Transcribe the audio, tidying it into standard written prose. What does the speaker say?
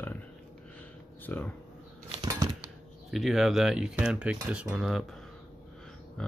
So if you do have that, you can pick this one up.